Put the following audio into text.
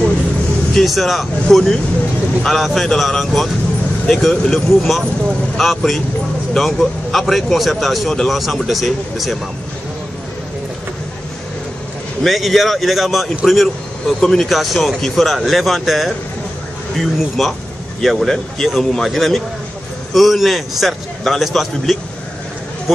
Qui sera connue à la fin de la rencontre et que le mouvement a pris donc après concertation de l'ensemble de ses membres. Mais il y aura également une première communication qui fera l'inventaire du mouvement Yeewu Leen, qui est un mouvement dynamique, un nain certes dans l'espace public.